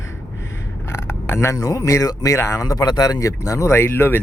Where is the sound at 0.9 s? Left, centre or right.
Left.